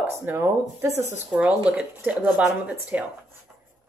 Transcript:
No, this is a squirrel. Look at the bottom of its tail.